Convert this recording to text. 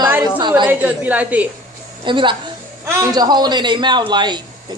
Body to it, they just be like that. And be like, and just holding their mouth like.